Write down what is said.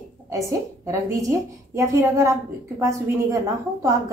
ऐसे रख दीजिए, या फिर अगर आपके पास विनेगर ना हो तो आप